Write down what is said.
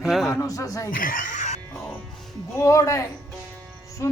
माणूसच आहे की. हो. गोड आहे.